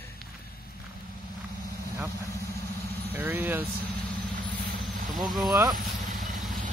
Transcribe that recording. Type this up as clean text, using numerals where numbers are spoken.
Yep, there he is. So we'll go up.